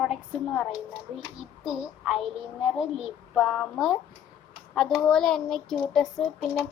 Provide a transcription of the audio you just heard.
Products എന്ന് പറയുന്നത് ഇത് eyeliner, lip balm, അതുപോലെ തന്നെ ക്യൂട്ടസ്, പിന്നെ.